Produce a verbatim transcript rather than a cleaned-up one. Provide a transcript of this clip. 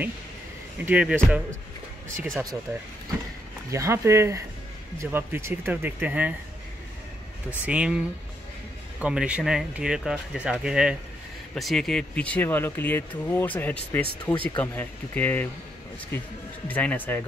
Interior भी उसका उसी के हिसाब से होता है। यहाँ पे जब आप पीछे की तरफ देखते हैं तो सेम कॉम्बिनेशन है इंटीरियर का जैसे आगे है, बस ये कि पीछे वालों के लिए थोड़ा सा हेड स्पेस थोड़ी सी कम है क्योंकि इसकी डिज़ाइन ऐसा है।